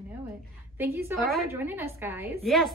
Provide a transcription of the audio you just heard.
I know it. Thank you so much for joining us, guys. Yes.